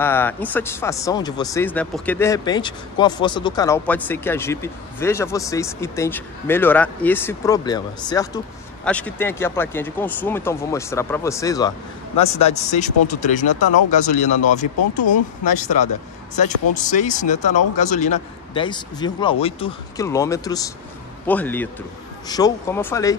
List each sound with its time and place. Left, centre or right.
0.0 s speech: centre